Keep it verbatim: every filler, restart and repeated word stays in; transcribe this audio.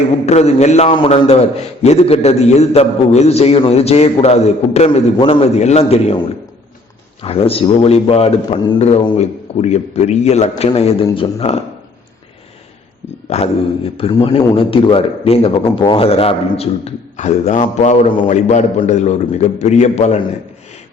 உற்றது எல்லாம் உணர்ந்தவர். எது கெட்டது, எது தப்பு, எது செய்யணும், எது செய்யக்கூடாது, குற்றம் எது, குணம் எது, எல்லாம் தெரியும் அவங்களுக்கு. அதான் சிவ வழிபாடு பண்ணுறவங்களுக்குரிய பெரிய லட்சணம் எதுன்னு சொன்னால், அது பெருமானே உணர்த்திடுவார், டேய் இந்த பக்கம் போகாதடா அப்படின்னு சொல்லிட்டு. அதுதான் அப்பாவை நம்ம வழிபாடு பண்ணுறதுல ஒரு மிகப்பெரிய பலன்.